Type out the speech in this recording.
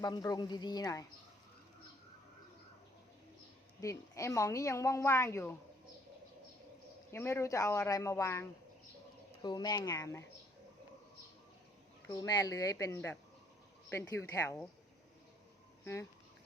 บำรุงดีๆหน่อย ดินไอ้หมองนี่ยังว่างๆอยู่ ยังไม่รู้จะเอาอะไรมาวาง พลูแม่งามไหม พลูแม่เลื้อยเป็นแบบ เป็นทิวแถว ฮะ